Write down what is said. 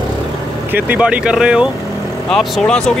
खेती बाड़ी कर रहे हो आप, 1600 की।